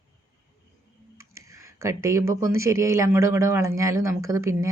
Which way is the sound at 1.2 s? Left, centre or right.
Centre.